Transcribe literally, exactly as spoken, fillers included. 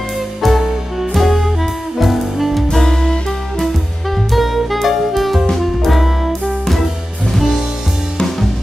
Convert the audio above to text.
(no speech)